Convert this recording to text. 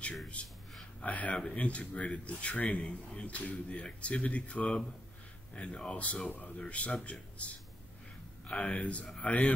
I have integrated the training into the activity club and also other subjects. As I